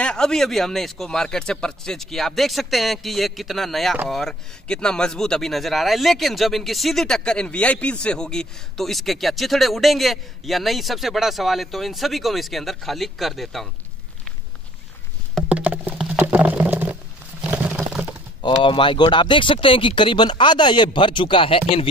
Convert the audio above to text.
अभी अभी हमने इसको मार्केट से परचेज किया। आप देख सकते हैं कि ये कितना नया और कितना मजबूत अभी नजर आ रहा है, लेकिन जब इनकी सीधी टक्कर इन वीआईपी से होगी तो इसके क्या चिथड़े उड़ेंगे या नहीं, सबसे बड़ा सवाल है। तो इन सभी को मैं इसके अंदर खाली कर देता हूं। ओह my God, आप देख सकते हैं कि करीबन आधा ये भर चुका है इन।